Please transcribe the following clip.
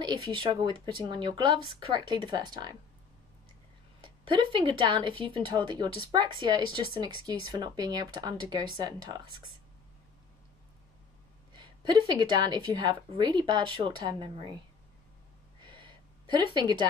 If you struggle with putting on your gloves correctly the first time. Put a finger down if you've been told that your dyspraxia is just an excuse for not being able to undergo certain tasks. Put a finger down if you have really bad short-term memory. Put a finger down.